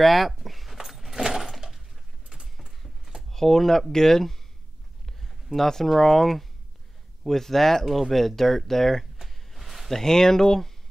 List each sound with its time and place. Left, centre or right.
0.0 s keys jangling: centre
3.3 s speech: centre
5.0 s a sound: centre
5.9 s speech: centre
7.8 s speech: centre
9.5 s a sound: centre
9.9 s speech: centre